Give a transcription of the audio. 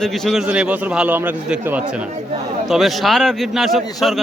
কৃষকের জন্য এবছর ভালো আমরা কিছু দেখতে পাচ্ছি না, তবে সার আর কীটনাশক সরকার।